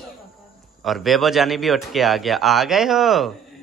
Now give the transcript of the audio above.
और बेबो जानी भी उठ के आ गया। आ गए हो?